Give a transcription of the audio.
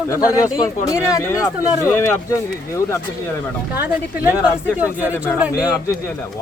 Refer చేసుకొని పోవడం. మీరే అడ్డు వేస్తున్నారు. మేమే అబ్జెక్షన్, ఎవరిని అబ్జెక్షన్ చేయాలి మేడం? కాదండి, పిల్లల పరిస్థితి మేము అబ్జెక్షన్ ఒకసారి చేయాలి మేడం. చూడండి. మేము అబ్జెక్ట్ చేయాలి.